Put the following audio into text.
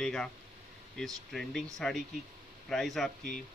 मिलेगा। इस ट्रेंडिंग साड़ी की प्राइस आपकी।